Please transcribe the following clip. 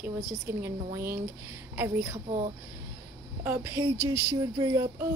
It was just getting annoying. Every couple pages she would bring up, oh,